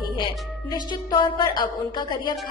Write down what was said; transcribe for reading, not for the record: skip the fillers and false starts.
हैं। निश्चित तौर पर अब उनका करियर।